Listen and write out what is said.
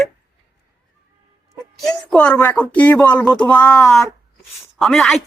কি করবো এখন, কি বলবো তোমার? আমি।